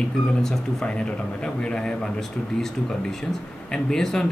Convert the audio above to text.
Equivalence of two finite automata, where I have understood these two conditions, and based on